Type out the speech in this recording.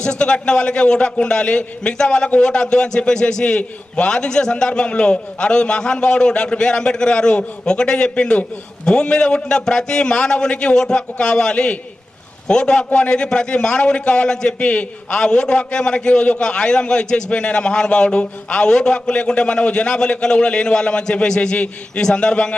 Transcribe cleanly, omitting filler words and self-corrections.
శిస్తు కట్టిన వాళ్ళకే ఓటు హక్కు ఉండాలి, మిగతా వాళ్ళకు ఓటు వద్దు అని చెప్పేసి వాదించే సందర్భంలో ఆ రోజు మహానుభావుడు డాక్టర్ బిఆర్ అంబేద్కర్ గారు ఒకటే చెప్పిండు, భూమి మీద పుట్టిన ప్రతి మానవునికి ఓటు హక్కు కావాలి, ఓటు హక్కు అనేది ప్రతి మానవునికి కావాలని చెప్పి ఆ ఓటు హక్కే మనకి ఈరోజు ఒక ఆయుధంగా ఇచ్చేసిపోయిన ఆయన మహానుభావుడు. ఆ ఓటు హక్కు లేకుంటే మనం జనాభా లెక్కలు కూడా లేని వాళ్ళం అని చెప్పేసి ఈ సందర్భంగా.